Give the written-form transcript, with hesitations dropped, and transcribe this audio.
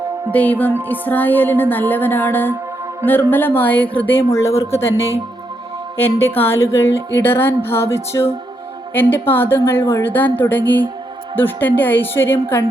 ദൈവം ഇസ്രായേലിന് നല്ലവനാണ്, നിർമ്മലമായ ഹൃദയമുള്ളവർക്ക് തന്നെ. എന്റെ കാലുകൾ ഇടറാൻ ഭാവിച്ചു, എന്റെ പാദങ്ങൾ വഴുതാൻ തുടങ്ങി. ദുഷ്ടന്റെ ഐശ്വര്യം.